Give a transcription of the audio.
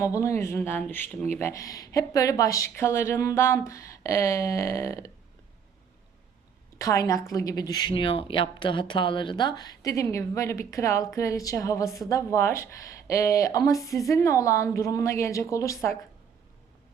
Bunun yüzünden düştüm gibi. Hep böyle başkalarından kaynaklı gibi düşünüyor yaptığı hataları da. Dediğim gibi böyle bir kral kraliçe havası da var. Ama sizinle olan durumuna gelecek olursak.